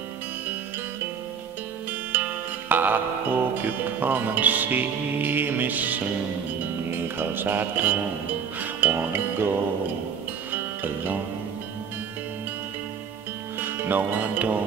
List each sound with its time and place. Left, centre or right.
2.1 s music: right
2.7 s speech: right
6.9 s music: right
13.6 s speech: right